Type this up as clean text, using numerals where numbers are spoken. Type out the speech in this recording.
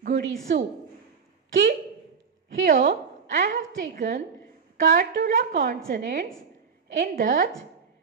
Gudisu. Ki. Here I have taken Kartula consonants. In that,